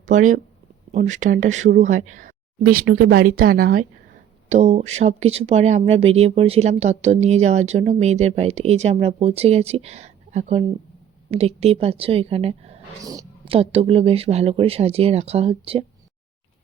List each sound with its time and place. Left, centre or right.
0.0 s speech: right